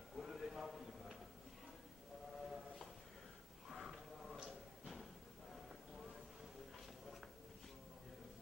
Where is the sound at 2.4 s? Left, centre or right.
Centre.